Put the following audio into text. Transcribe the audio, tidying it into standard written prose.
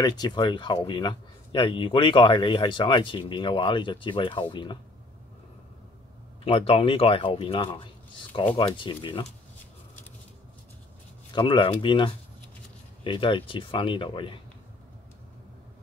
你摺去後邊啦。因為如果呢個係你係想係前面嘅話，你就摺去後邊啦。我係當呢個係後邊啦嚇，嗰個係前邊啦。咁兩邊咧，你都係摺翻呢度嘅嘢。